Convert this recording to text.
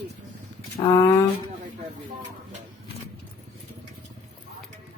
Ah.